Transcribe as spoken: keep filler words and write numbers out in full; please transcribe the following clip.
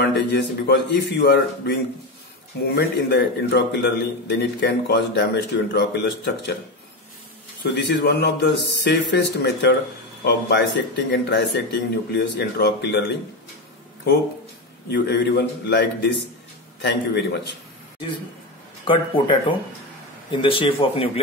Advantages, because if you are doing movement in the intraocularly, then it can cause damage to intraocular structure. So this is one of the safest method of bisecting and trisecting nucleus intraocularly. Hope you everyone like this. Thank you very much. This is cut potato in the shape of nucleus.